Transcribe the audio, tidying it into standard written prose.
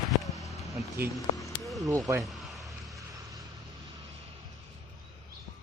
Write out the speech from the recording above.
มันทิ้ง ลูกไป